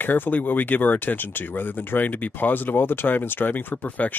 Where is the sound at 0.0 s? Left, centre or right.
Left.